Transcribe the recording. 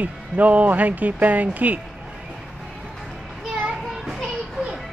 No hanky panky.